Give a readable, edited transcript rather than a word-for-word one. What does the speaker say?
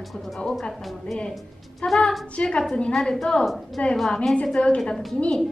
ことが多かったので、ただ就活になると、例えば面接を受けた時に。